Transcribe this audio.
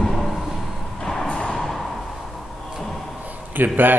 Get back.